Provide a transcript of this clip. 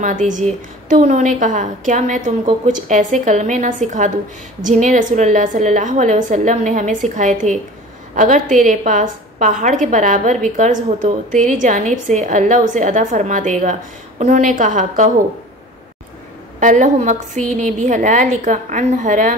दीजिए। तो उन्होंने कहा, क्या मैं तुमको कुछ ऐसे कलमे ना सिखा दूँ जिन्हें रसूलुल्लाह सल्लल्लाहु अलैहि वसल्लम ने हमें सिखाए थे? अगर तेरे पास पहाड़ के बराबर भी कर्ज़ हो तो तेरी जानिब से अल्लाह उसे अदा फरमा देगा। उन्होंने कहा, कहो अल्लाहुम्मा अक्फ़ीनी बिहलालिका अन।